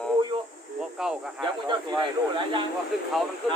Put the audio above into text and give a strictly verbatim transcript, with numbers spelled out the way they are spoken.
อยู่ บ่เก้ากับหา เดี๋ยวมึงเจ้าสีได้รู้หลายอย่าง ว่าขึ้นเขามันขึ้น